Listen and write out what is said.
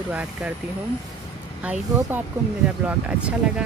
शुरुआत करती हूँ। I hope आपको मेरा ब्लॉग अच्छा लगा।